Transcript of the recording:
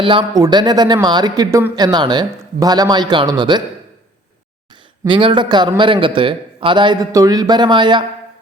എല്ലാം ഉടനെ തന്നെ മാറിക്കിട്ടും എന്നാണ് ഫലമായി കാണുന്നത്. നിങ്ങളുടെ കർമ്മരംഗത്ത്, അതായത് തൊഴിൽപരമായ